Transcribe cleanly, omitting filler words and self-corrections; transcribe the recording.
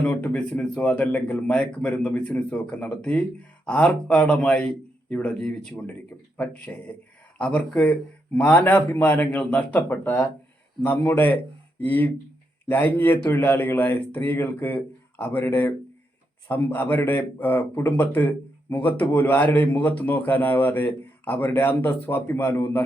Not ബിസിനസ്സോ അതല്ലെങ്കിൽ മയക്കുമരുന്ന് ബിസിനസ്സോ ഒക്കെ നടത്തി ആർഭാടമായി ഇവിടെ ജീവിച്ചു കൊണ്ടിരിക്കും. പക്ഷേ അവർക്ക് മാനാഭിമാനങ്ങൾ നഷ്ടപ്പെട്ട നമ്മുടെ ഈ ലൈംഗിക തൊഴിലാളികളായ സ്ത്രീകൾക്ക് അവരുടെ കുടുംബത്ത് മുഖത്ത് പോലും, ആരുടെയും മുഖത്ത് നോക്കാനാവാതെ അവരുടെ അന്തസ്വാഭിമാനവും.